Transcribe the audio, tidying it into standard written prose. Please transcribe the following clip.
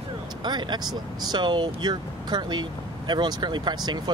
All right, excellent. So everyone's currently practicing for